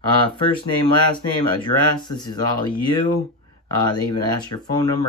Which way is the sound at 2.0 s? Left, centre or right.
Centre.